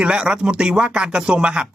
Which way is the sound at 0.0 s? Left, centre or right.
Centre.